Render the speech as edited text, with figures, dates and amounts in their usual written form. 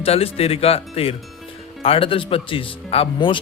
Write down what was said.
39, 13 એકા 13, 38 25. આ મોસ્ટ.